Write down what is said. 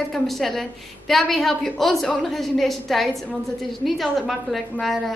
Kan bestellen. Daarmee help je ons ook nog eens in deze tijd, want het is niet altijd makkelijk, maar